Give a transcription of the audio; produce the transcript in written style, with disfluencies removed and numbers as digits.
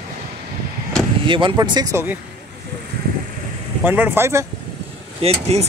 ये 1.6 होगी, 1.5 है ये 3।